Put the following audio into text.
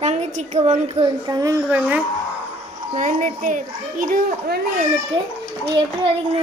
தங்கச்சிக்கு வாங்கி கொடுத்தாங்க. இங்கே பாருங்க, நடந்துட்டே இருக்கு. இது வந்து எனக்கு இது எப்படி வரைக்கும்.